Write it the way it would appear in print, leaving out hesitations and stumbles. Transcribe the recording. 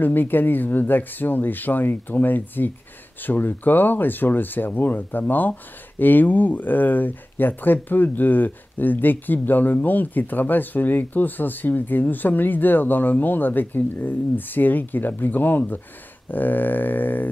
Le mécanisme d'action des champs électromagnétiques sur le corps et sur le cerveau notamment, et où il y a très peu d'équipes dans le monde qui travaillent sur l'électrosensibilité. Nous sommes leaders dans le monde avec une série qui est la plus grande.